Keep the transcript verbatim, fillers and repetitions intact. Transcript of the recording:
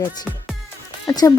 গেছি। আচ্ছা।